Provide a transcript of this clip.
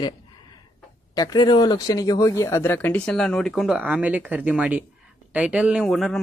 Tractor ಇರುವ ಲೊಕೇಶನ್ಗೆ ಹೋಗಿ ಅದರ ಕಂಡೀಷನ್ ಎಲ್ಲ ನೋಡಿಕೊಂಡು ಆಮೇಲೆ ಖರೀದಿ ಮಾಡಿ. ಟೈಟಲ್ ನೀವು ಓನರ್.